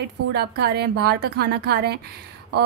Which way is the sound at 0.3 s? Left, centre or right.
Right.